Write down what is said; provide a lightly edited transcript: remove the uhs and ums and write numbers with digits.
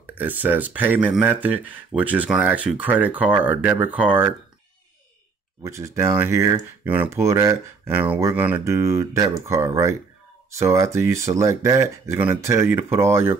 It says payment method, which is going to ask you credit card or debit card, which is down here. You want to pull that, and we're going to do debit card, right? So after you select that, it's going to tell you to put all your